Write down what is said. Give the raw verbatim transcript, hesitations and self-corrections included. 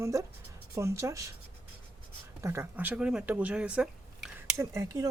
আমাদের পঞ্চাশ টাকা। আশা করি ম্যাথটা বোঝা গেছে। সেম একই।